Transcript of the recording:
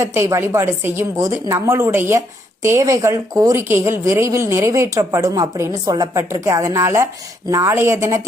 வழிபாடு செய்யும் போது நம்மளுடைய தேவைகள் கோரிக்கைகள் விரைவில் நிறைவேற்றப்படும் அப்படின்னு சொல்லப்பட்டிருக்கு. அதனால நாளைய தினத்தில்.